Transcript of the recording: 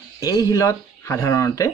এই শিলত সাধাৰণতে।